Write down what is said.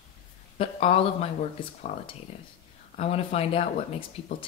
But all of my work is qualitative. I want to find out what makes people